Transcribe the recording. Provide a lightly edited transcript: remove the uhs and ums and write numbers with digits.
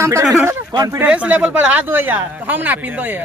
Confidence level बढ़ा दो यार। तो हम ना पींदो।